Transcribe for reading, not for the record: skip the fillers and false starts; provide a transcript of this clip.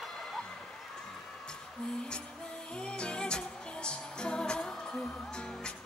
매일매일이 다 깨지더라고.